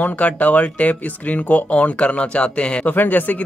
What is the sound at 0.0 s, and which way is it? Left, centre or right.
Speech, left.